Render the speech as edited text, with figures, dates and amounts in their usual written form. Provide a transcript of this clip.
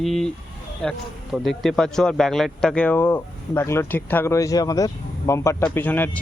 এক তো দেখতে পাচ্ছ। আর ব্যাকলাইটটাকেও ব্যাকলাইট ঠিকঠাক রয়েছে আমাদের, বাম্পারটা পিছনের।